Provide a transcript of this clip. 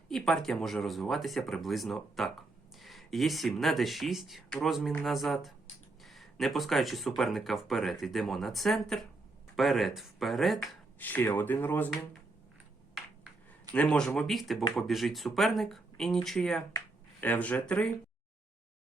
І партія може розвиватися приблизно так. Е7 на d6, розмін назад. Не пускаючи суперника вперед, йдемо на центр. Вперед, вперед. Ще один розмін. Не можемо бігти, бо побіжить суперник і нічия. FG3.